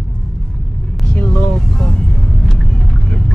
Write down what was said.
Que louco.